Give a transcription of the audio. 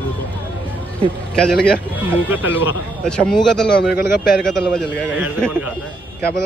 क्या जल गया? मुंह का तलवा। अच्छा मुंह का तलवा, मेरे को लगा पैर का तलवा जल गया। पैर से कौन खाता है? क्या पता।